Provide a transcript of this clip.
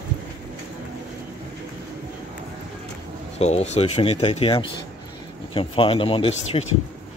So also if you need ATMs, you can find them on this street.